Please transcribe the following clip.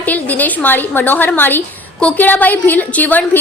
Patil, Dinesh Mali, Manohar Mali, Kokilabai Bhil, Jeevan Bhil.